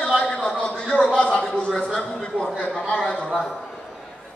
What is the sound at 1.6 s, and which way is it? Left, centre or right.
A man's voice, left.